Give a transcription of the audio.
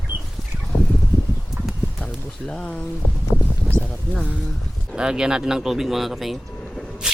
Talbos lang. Masarap na. Lagyan natin ng tubig, mga kapengyo.